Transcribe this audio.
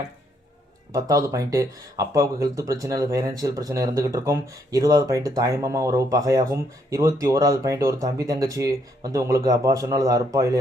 10வது பாயிண்ட்டு, அப்பாவுக்கு ஹெல்த் பிரச்சனை அல்லது ஃபைனான்சியல் பிரச்சனை இருந்துகிட்டு இருக்கும். 20வது பாயிண்ட்டு, தாய்மாமா உறவு பகையாகும். 21வது பாயிண்ட், ஒரு தம்பி தங்கச்சி வந்து உங்களுக்கு அபாஷனோ அல்லது அற்பாயிலோ.